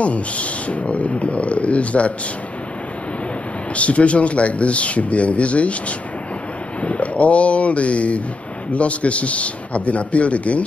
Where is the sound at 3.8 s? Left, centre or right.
Left.